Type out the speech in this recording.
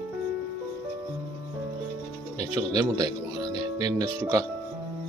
ね、ちょっと眠たいかもわからんね。ねんねするか。